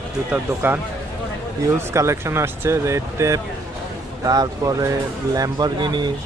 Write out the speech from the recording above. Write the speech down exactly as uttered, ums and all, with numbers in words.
জুতার দোকান, huge collection আসছে, রেড টেপ, তারপরে ল্যাম্বরগিনি।